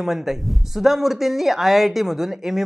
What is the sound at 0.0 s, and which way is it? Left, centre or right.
Speech, centre.